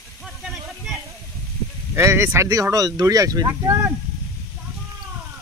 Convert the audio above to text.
এই সাইড দিকে হটো, দৌড়িয়ে আসবে।